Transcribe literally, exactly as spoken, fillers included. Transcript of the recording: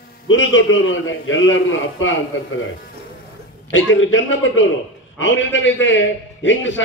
ಗುರು ದೊಡ್ಡವನು ಅಂದ್ರೆ ಎಲ್ಲರನ್ನು ಅಪ್ಪ ಅಂತ ಅಂತಾರೆ. ಯಾಕೆಂದ್ರೆ ಜನ್ಮ ಕೊಟ್ಟವನು, ಅವನಿಂದಲೇ ಇದ್ರೆ ಹೆಂಗ್.